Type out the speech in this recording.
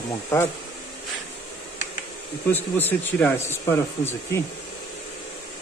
Montado. Depois que você tirar esses parafusos aqui,